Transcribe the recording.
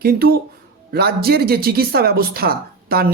কিন্তু রাজ্যের যে চিকিৎসা ব্যবস্থা তা